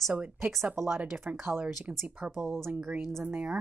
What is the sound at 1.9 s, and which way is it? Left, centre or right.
Speech, right.